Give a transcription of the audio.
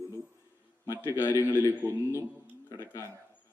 മറ്റു കാര്യങ്ങളിലേക്കൊന്നും കടക്കാൻ.